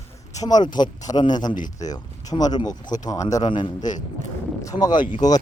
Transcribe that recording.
처마를 더 달아내는 사람들이 있어요. 처마를 뭐 보통 안 달아내는데 처마가 이거.